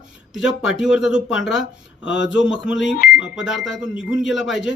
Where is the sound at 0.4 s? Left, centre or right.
Left.